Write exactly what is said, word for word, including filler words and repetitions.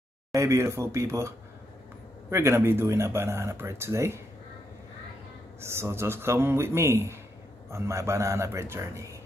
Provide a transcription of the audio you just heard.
Hey beautiful people, we're gonna be doing a banana bread today. So just come with me on my banana bread journey.